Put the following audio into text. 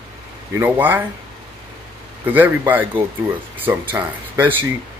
You know why? Because everybody go through it sometimes, especially